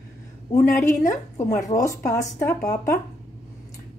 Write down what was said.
Una harina como arroz, pasta, papa.